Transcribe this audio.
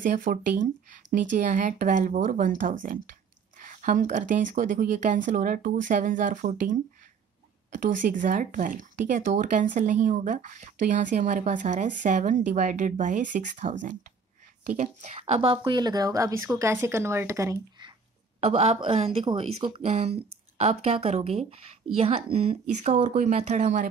से है 14, नीचे यहाँ है 12 और 1000। हम करते हैं इसको, देखो ये कैंसिल हो रहा है, 2 7 are 14, 2 6 are 12, ठीक है। तो और कैंसिल नहीं होगा, तो यहाँ से हमारे पास आ रहा है 7 डिवाइडेड बाय 6000, ठीक है। अब आपको ये लग रहा होगा अब इसको कैसे कन्वर्ट करें। अब आप देखो इसको आप क्या करोगे, यहाँ इसका और कोई मेथड हमारे।